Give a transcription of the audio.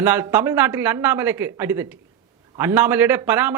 എന്നാൽ തമിഴ്നാട്ടിൽ അണ്ണാമലയ്ക്ക് അടിതെറ്റി. അണ്ണാമലയുടെ.